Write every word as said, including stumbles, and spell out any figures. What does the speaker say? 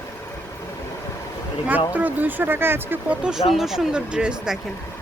মাত্র দুইশো টাকায় আজকে কত সুন্দর সুন্দর ড্রেস দেখেন।